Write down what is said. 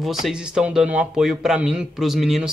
Vocês estão dando um apoio pra mim, pros meninos.